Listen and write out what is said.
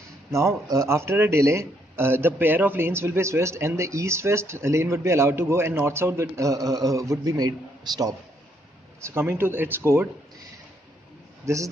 Now after a delay, the pair of lanes will be switched and the east-west lane would be allowed to go and north-south would be made stop. So coming to its code, this is